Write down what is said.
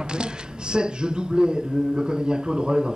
7, je doublais le comédien Claude Rollet dans